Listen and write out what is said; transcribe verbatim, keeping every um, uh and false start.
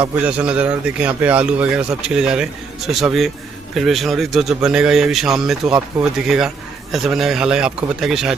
आपको जैसा नजर आ रहा है, देखिए यहाँ पे आलू वगैरह सब छीले जा रहे हैं। सो सब ये प्रिपरेशन हो रही है, जो जो बनेगा ये अभी शाम में तो आपको वो दिखेगा ऐसे बनेगा। हालांकि आपको पता है कि शायद।